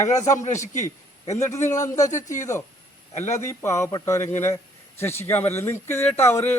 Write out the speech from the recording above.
ഞങ്ങളെ സംരക്ഷിക്ക്. എന്നിട്ട് നിങ്ങൾ എന്താ വെച്ചാൽ ചെയ്തോ. അല്ലാതെ ഈ പാവപ്പെട്ടവരെങ്ങനെ ശിക്ഷിക്കാൻ പറ്റില്ല. നിങ്ങൾക്ക് ടവർ.